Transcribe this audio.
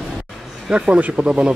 Jak panu się podoba nowy